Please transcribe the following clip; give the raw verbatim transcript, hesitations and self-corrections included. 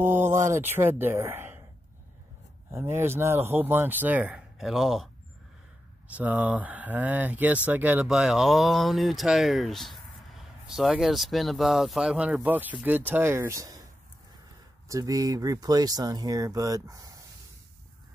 Whole lot of tread there. I mean, there's not a whole bunch there at all. So I guess I gotta buy all new tires. So I gotta spend about five hundred bucks for good tires to be replaced on here, but.